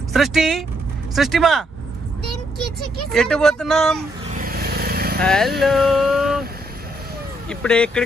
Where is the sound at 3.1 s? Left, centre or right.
Centre.